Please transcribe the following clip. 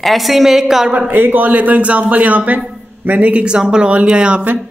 ऐसे ही मैं एक कार्बन एक और लेता हूँ एग्जाम्पल। यहाँ पे मैंने एक एग्जाम्पल और लिया यहाँ पे।